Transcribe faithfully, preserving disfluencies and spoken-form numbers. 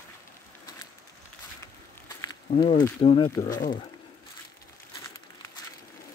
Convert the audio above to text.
I wonder what it's doing at the road.